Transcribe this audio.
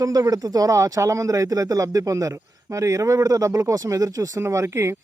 19వ విడత ద్వారా చాలా మంది రైతులు అయితే లబ్ధి పొందారు. మరి 20 విడత డబ్బుల కోసం ఎదురు చూస్తున్న వారికి